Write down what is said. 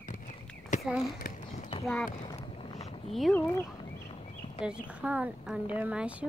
Said that there's a clown under my shoe.